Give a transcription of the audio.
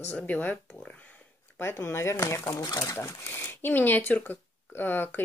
Забивают поры. Поэтому, наверное, я кому-то отдам. И миниатюрка.